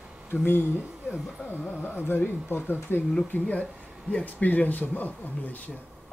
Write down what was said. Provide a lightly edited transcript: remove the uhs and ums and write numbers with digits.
To me, a very important thing looking at the experience of Malaysia.